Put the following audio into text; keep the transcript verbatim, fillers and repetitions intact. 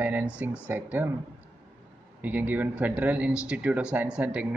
Financing sector. We can give in Federal Institute of Science and Technology.